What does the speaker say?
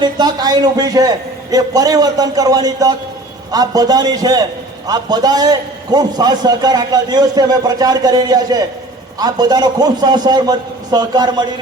તક આવીને ઊભી છે. એ પરિવર્તન કરવાની તક આ બધાની છે. આ બધાએ ખૂબ સાથ સહકાર, આટલા દિવસથી અમે પ્રચાર કરી રહ્યા છે, આ બધાનો ખૂબ સાથ સહકાર મળી.